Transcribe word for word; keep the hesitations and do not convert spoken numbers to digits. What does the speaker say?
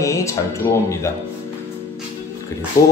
잘 들어옵니다. 그리고